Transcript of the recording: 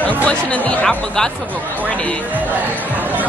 Unfortunately, I forgot to record it.